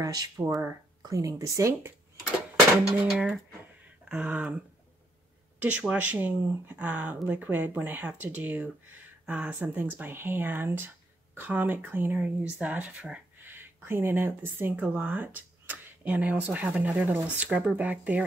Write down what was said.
Brush for cleaning the sink in there. Dishwashing liquid when I have to do some things by hand. Comet cleaner, I use that for cleaning out the sink a lot. And I also have another little scrubber back there.